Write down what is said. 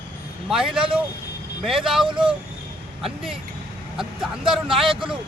మహిళలు, మేధావులు, అందరూ నాయకులు.